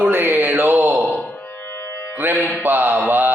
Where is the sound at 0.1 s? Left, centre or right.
Right.